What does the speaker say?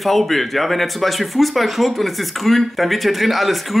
TV-Bild. Ja, wenn er zum Beispiel Fußball guckt und es ist grün, dann wird hier drin alles grün.